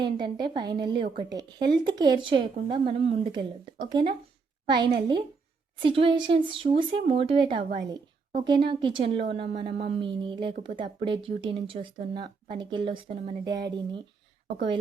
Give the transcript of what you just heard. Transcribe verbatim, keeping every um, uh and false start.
ఏంటంటే ఫైనల్లీ ఒకటే, health care చేయకుండా మనం ముందుకెళ్ళొద్దు, ఓకేనా? ఫైనల్లీ సిచ్యువేషన్స్ చూసి మోటివేట్ అవ్వాలి, ఓకేనా? కిచెన్లో ఉన్న మన మమ్మీని, లేకపోతే అప్పుడే డ్యూటీ నుంచి వస్తున్న, పనికి వెళ్ళి వస్తున్న మన డాడీని, ఒకవేళ.